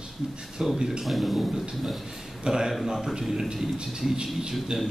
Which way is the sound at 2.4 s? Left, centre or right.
Centre.